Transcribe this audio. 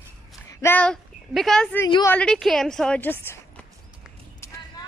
Well, because you already came, so just.